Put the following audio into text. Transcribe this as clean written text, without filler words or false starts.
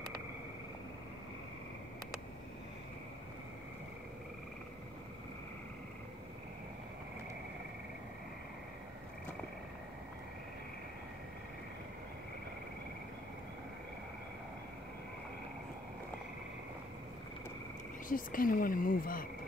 I just kind of want to move up.